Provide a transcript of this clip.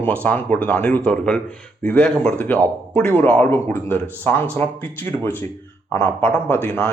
Song போட்டிருந்த அனிருத் அவர்கள் விவேகம் படத்துக்கு அப்படி ஒரு ஆல்பம் கொடுத்திருந்தார். சாங்ஸ் எல்லாம் பிச்சுக்கிட்டு போச்சு. ஆனால் படம் பார்த்தீங்கன்னா